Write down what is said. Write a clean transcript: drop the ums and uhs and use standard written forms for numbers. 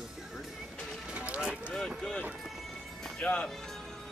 All right, good, good. Good job.